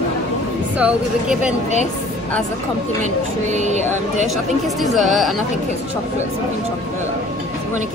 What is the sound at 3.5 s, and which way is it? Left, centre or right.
Speech, centre.